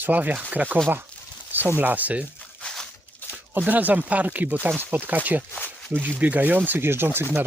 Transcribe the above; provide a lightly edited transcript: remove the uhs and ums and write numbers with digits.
Wrocławia, Krakowa są lasy. Odradzam parki, bo tam spotkacie ludzi biegających, jeżdżących na